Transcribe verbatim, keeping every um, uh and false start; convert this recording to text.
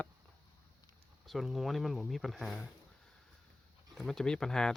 ส่วนงัวนี่มันบ่มีปัญหา แต่มันจะมีปัญหา